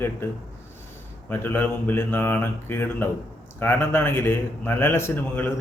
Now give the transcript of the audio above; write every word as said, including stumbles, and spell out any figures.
കെട്ട് മറ്റുള്ളവരുടെ മുമ്പിൽ നാണക്കേടുണ്ടാവും. കാരണം എന്താണെങ്കിൽ നല്ല നല്ല സിനിമകൾ.